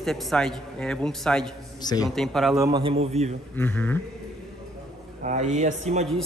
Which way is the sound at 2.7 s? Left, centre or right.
Centre.